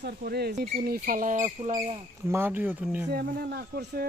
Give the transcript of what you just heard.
করে পুনি ফালায়া ফুলায়া মাটিও তো নিয়ে যে মানে না করছে।